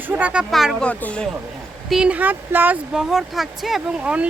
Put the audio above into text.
টাকা পার গজ। করলেই হবে, হ্যাঁ। 3 হাত প্লাস বহর থাকছে এবং অনলি।